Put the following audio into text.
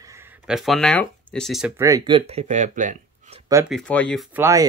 But for now, this is a very good paper airplane. But before you fly